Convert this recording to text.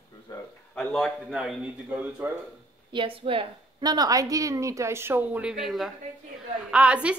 Goes out. I locked it now. You need to go to the toilet? Yes, where? No, I didn't need to. I show Uli Villa. This.